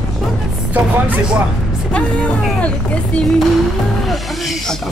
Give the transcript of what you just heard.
Ton problème, c'est quoi? Ah, le c'est mignon. Attends.